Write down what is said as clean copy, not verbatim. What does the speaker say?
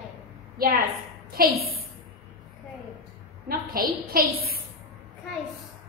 Yes, case. Case. Not cake, case. Case.